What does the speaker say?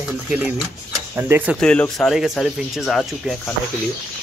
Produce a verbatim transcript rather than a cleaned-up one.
Health के लिए भी। एंड देख सकते हो ये लोग सारे के सारे फिंचेस आ चुके हैं खाने के लिए।